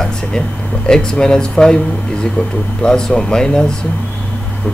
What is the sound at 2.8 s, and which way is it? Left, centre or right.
Speech, centre.